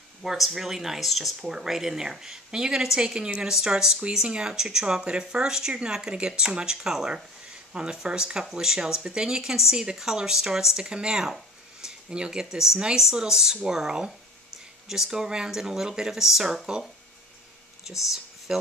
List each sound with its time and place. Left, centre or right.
0.2 s speech: centre
17.8 s speech: centre